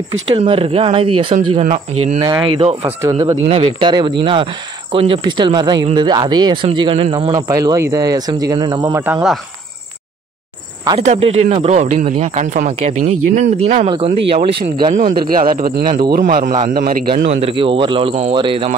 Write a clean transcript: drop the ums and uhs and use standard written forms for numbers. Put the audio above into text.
Pistol மாதிரி இருக்குது, ஆனால் இது எஸ்எம்ஜி கன்னா என்ன இதோ. ஃபஸ்ட்டு வந்து பார்த்தீங்கன்னா வெக்டாரே பார்த்தீங்கன்னா கொஞ்சம் பிஸ்டல் மாதிரி தான் இருந்தது. அதே எஸ்எம்ஜி கன்னு நம்பின பயிலுவா, இதை எஸ்எம்ஜி கன்னு நம்ப மாட்டாங்களா? அடுத்த அப்டேட் என்ன ப்ரோ அப்படின்னு பார்த்தீங்கன்னா கன்ஃபார்மாக கேட்பீங்க. என்னென்னு பார்த்தீங்கன்னா நம்மளுக்கு வந்து எவல்யூஷன் கன் வந்திருக்கு. அதாட்டு பார்த்தீங்கன்னா அந்த உருமாறும்ல அந்த மாதிரி கன் வந்திருக்கு. ஒவ்வொரு லெவலுக்கும் ஒவ்வொரு விதமாக.